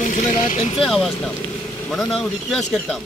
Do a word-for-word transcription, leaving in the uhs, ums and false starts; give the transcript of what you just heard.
Councillor आहा तेंचोय आवाज ना. म्हणून हांव रिक्वेस्ट करता.